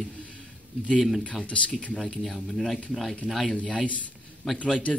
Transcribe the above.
Ddim yn cael dysgu Cymraeg yn iawn. Maen nhw'n rhoi Cymraeg yn ail iaith. Mae gwleidyddiaeth.